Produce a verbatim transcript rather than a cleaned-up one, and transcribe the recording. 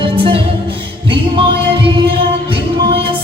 Ти моя віра, ти моя.